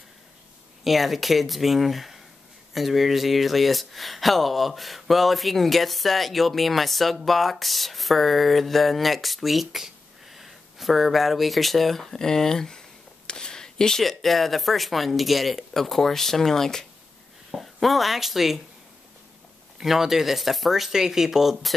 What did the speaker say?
Yeah, the kid's being as weird as he usually is. Hello. Well, if you can guess that, you'll be in my Sugbox for the next week. For about a week or so. And you should, the first one to get it, of course. I mean, like, well, actually, no, I'll do this. The first three people